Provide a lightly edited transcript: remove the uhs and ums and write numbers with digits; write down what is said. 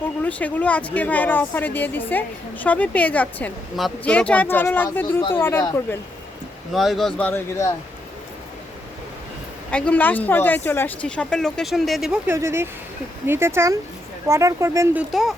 কাপড়গুলো সেগুলো আজকে ভাইয়েরা অফারে দিয়ে দিছে, সবই পেয়ে যাচ্ছেন। যেটাই ভালো লাগবে দ্রুত অর্ডার করবেন। 9 গজ 12 গিরা। একদম লাস্ট পর্যায়ে চলে আসছি। শপের লোকেশন দিয়ে দিব, কেউ যদি নিতে চান অর্ডার করবেন দ্রুত।